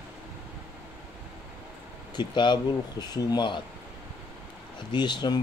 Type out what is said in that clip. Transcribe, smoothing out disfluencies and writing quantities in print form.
किताबुल खुसूमात, हदीस नंबर।